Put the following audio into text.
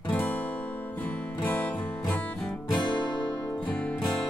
(no speech)